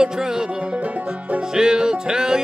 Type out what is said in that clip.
Troubles. She'll tell you.